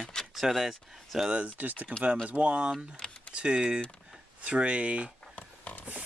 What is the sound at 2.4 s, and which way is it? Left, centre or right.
Speech, right.